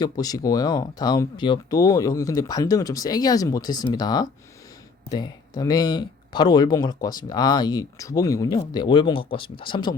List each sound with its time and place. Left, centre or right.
0.0 s speech: centre